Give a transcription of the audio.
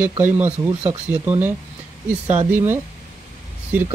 कई मशहूर शख्सियतों ने इस शादी में शिरकत।